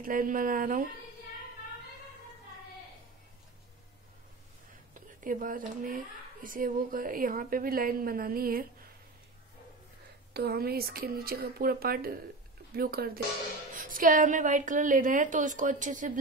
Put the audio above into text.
Line बना रहा हूँ। तो उसके बाद हमें इसे वो कर, यहाँ पे भी लाइन बनानी है, तो हमें इसके नीचे का पूरा पार्ट ब्लू कर दे। उसके बाद हमें वाइट कलर लेना है, तो इसको अच्छे से।